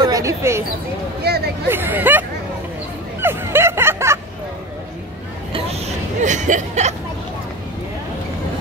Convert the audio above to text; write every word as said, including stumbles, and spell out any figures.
Ready face. Yeah, like.